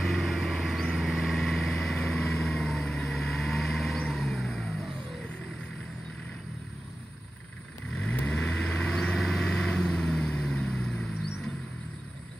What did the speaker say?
(no speech)